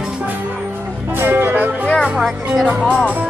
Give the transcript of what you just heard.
I gotta get over here where I can get them all.